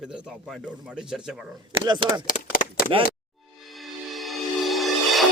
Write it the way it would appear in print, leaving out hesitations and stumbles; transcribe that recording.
ಇದ್ರೆ ತಾವು point out ಮಾಡಿ ಚರ್ಚೆ ಮಾಡೋಣ. ಇಲ್ಲ ಸರ್.